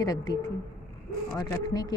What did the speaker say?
रख दी थी। और रखने के।